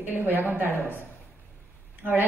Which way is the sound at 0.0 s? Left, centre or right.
Right.